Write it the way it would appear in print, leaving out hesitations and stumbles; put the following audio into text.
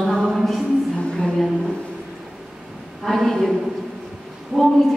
Она была весенца откровенна. Онегин, помните.